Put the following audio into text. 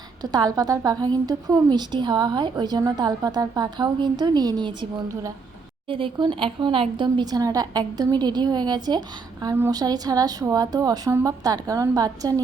তো তালপাতার পাখা কিন্তু খুব মিষ্টি হাওয়া হয়, ওই জন্য তালপাতার পাখাও কিন্তু নিয়ে নিয়েছি বন্ধুরা। দেখুন এখন একদম বিছানাটা একদমই রেডি হয়ে গেছে। আর মশারি ছাড়া শোয়া তো অসম্ভব, তার কারণ বাচ্চা।